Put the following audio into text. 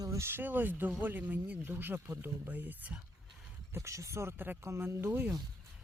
Лишилось, доволі мені дуже подобається. Так що сорт рекомендую.